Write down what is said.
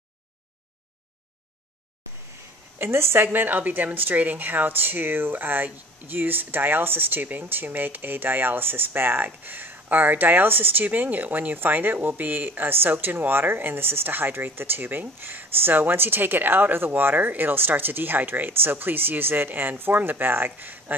In this segment, I'll be demonstrating how to use dialysis tubing to make a dialysis bag. Our dialysis tubing, when you find it, will be soaked in water, and this is to hydrate the tubing. So once you take it out of the water, it'll start to dehydrate. So please use it and form the bag.